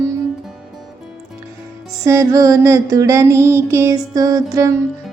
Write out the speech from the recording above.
సర్వోన్నతుడ నీకే స్తోత్రం.